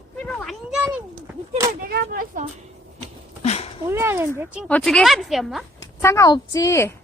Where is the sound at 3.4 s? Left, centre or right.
Left.